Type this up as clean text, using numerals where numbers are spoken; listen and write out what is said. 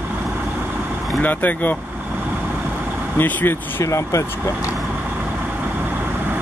I dlatego nie świeci się lampeczka.